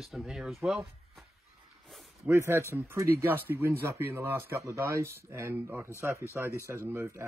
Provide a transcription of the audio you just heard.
System here as well. We've had some pretty gusty winds up here in the last couple of days, and I can safely say this hasn't moved.